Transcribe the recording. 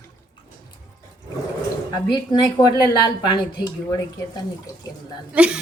આ બીટ નાખ્યું એટલે લાલ પાણી થઈ ગયું. વળે કહેતા નહીં કે કેમ લાલ.